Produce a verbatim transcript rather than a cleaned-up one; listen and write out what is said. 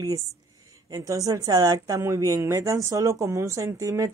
Entonces se adapta muy bien. Metan solo como un centímetro.